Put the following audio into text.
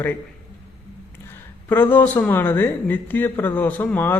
பிரதோஷமானது நித்திய பிரதோஷம்.